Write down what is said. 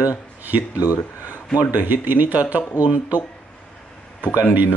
heat lur. Mode heat ini cocok untuk bukan dino.